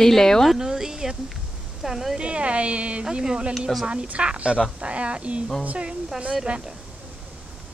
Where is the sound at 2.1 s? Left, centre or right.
Right.